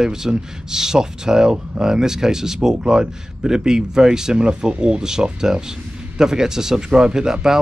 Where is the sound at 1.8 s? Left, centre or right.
Centre.